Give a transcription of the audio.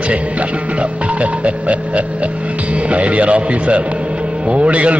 ഛേ, കഷ്ടം. My dear officer, കോടികൾ.